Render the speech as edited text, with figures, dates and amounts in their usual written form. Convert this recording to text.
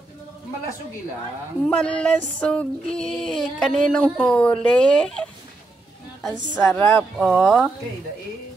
Malasugi lang. Malasugi. Kaninong huli? Ang sarap, oh. Kay dai.